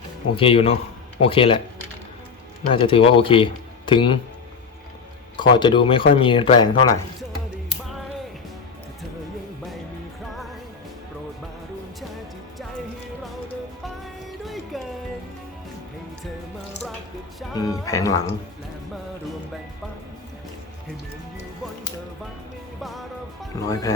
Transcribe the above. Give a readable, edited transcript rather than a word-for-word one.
โอเคอยู่เนาะโอเคแหละ น่าจะถือว่าโอเค ถึง คอจะดูไม่ค่อยมีแรงเท่าไหร่ นี่แผงหลัง รอยแผล